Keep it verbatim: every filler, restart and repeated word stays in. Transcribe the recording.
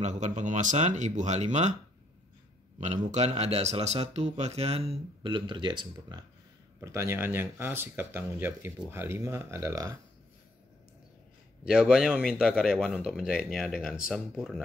Melakukan pengemasan, Ibu Halimah menemukan ada salah satu pakaian belum terjahit sempurna. Pertanyaan yang A, sikap tanggung jawab Ibu Halimah adalah? Jawabannya meminta karyawan untuk menjahitnya dengan sempurna.